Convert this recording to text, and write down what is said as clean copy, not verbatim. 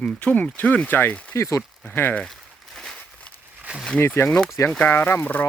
ชุ่มชื่นใจที่สุด มีเสียงนกเสียงการ่ำร้